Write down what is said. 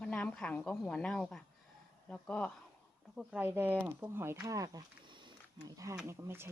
ราะน้ำขังก็หัวเน่าค่ะ แล้วก็ พวกไรแดงพวกหอยทากค่ะ หอยทากนี่ก็ไม่ใช่